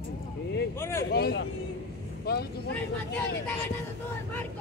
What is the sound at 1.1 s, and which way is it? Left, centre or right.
Vehicle, left.